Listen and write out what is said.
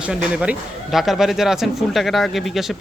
On delivery. ঢাকার বাইরে যারা আছেন ফুল টাকাটা আগে বিকাশে।